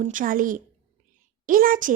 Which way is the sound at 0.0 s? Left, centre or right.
Right.